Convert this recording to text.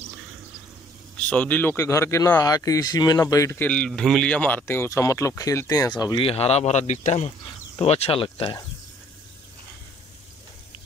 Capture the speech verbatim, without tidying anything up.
Saudi लोग के घर के ना आके इसी में ना बैठ के ढिमलिया मारते हैं, वो सब मतलब खेलते हैं सब। ये हरा भरा दिखता है ना तो अच्छा लगता है।